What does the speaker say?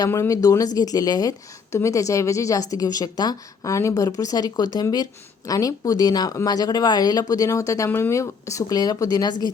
त्यामुळे मी दोनच घेतलेले आहेत, तुम्ही त्याच्याऐवजी जास्त घेऊ शकता. आणि भरपूर सारी कोथिंबीर आणि पुदिना, माझ्याकडे वाळलेला पुदिना होता त्यामुळे मी सुकलेला पुदिनाच घेतला.